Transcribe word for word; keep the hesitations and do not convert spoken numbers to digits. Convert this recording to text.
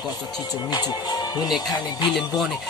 गर्छ थिचो मिचो हुने खाने भिलेन बने।